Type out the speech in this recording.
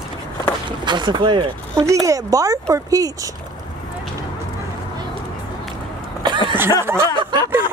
What's the flavor? What'd you get? Barf or peach?